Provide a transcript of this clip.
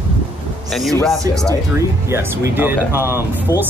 And you wrapped it, right? Yes, we did full.